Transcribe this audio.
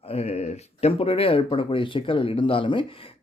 டெம்பரரியாக ஏற்படக்கூடிய சிக்கல்கள் இருந்தாலுமே.